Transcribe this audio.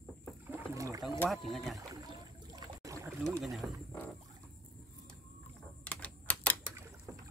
Chứ mưa tới quá chừng cả nhà. Hết lưới cả nhà.